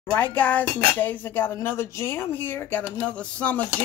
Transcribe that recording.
Right, guys, Miss Daisy got another gem here. Got another summer gem.